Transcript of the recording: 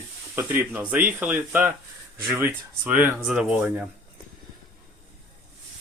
Потрібно, заїхали та живіть своє задоволення.